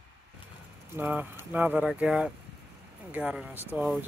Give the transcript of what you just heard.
Now that I got it installed,